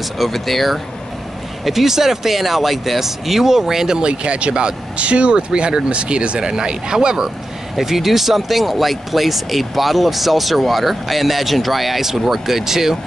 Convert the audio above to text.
Over there. If you set a fan out like this, you will randomly catch about 200 or 300 mosquitoes in a night. However, if you do something like place a bottle of seltzer water, I imagine dry ice would work good too.